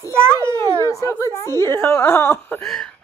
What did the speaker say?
Saw you. You're so good to see you. Hello.